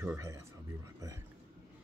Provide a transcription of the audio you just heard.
Her half. I'll be right back.